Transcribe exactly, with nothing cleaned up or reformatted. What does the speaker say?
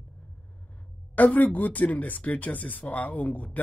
Every good thing in the scriptures is for our own good.